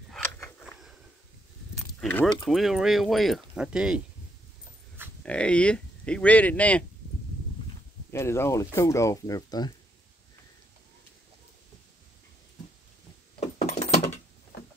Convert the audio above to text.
It works real, real well, I tell you. There he is. He ready now. Got all his coat off and everything.